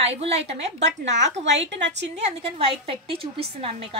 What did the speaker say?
ఐబుల్ ఐటమే, but నాకు white నచ్చింది, అందుకని వైట్ పెట్టి చూపిస్తున్నాను మీకు.